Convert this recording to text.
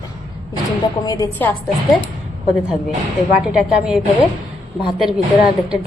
স্টিমটা কমিয়ে দিচ্ছি, আস্তে আস্তে হতে থাকবে। তো বাটিটাকে আমি এইভাবে ভাতের ভিতরে অর্ধেকটা।